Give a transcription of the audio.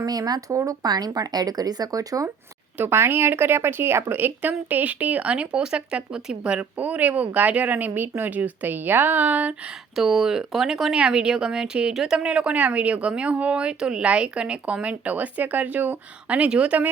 તમે એમાં થોડુંક પાણી પણ એડ કરી શકો છો. તો પાણી એડ કર્યા પછી આપણો એકદમ ટેસ્ટી અને પોષક તત્વોથી ભરપૂર એવો ગાજર અને બીટનો જ્યુસ તૈયાર. તો કોને કોને આ વિડીયો ગમ્યો છે? જો તમને લોકોને આ વિડીયો ગમ્યો હોય તો લાઈક અને કોમેન્ટ અવશ્ય કરજો અને જો તમે